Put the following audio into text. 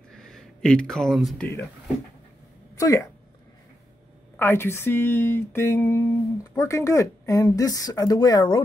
8 columns of data. So yeah, I2C thing working good. And this, the way I wrote